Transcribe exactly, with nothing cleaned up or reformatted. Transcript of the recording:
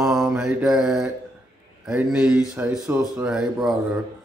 Mom, hey Dad, hey niece, hey sister, hey brother.